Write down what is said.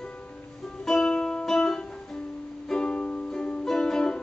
(no speech)